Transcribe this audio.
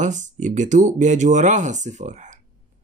خلاص، يبقى too بيجي وراها الصفة والحال.